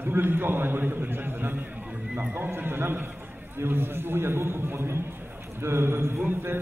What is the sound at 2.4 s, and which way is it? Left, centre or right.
A man's voice, right.